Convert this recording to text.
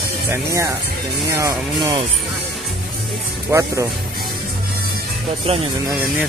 Tenía unos 4 años de no venir.